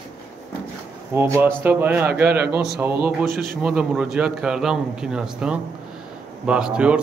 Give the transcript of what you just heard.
Вобаста ба ин, агар ягон саволо бошад, шумо да муроҷиат кардан мумкин аст. Бахтиёр.